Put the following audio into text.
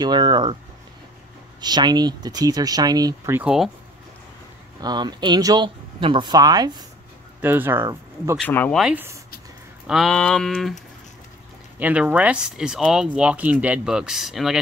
Or shiny. The teeth are shiny. Pretty cool. Angel, number 5. Those are books for my wife. And the rest is all Walking Dead books. And like I